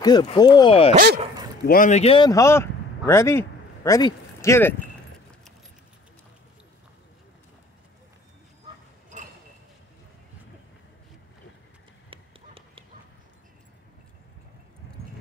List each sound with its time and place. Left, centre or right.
0.0 s speech: centre
0.9 s speech: right
1.7 s speech: left; by 4.7 s centre
12.1 s horse: right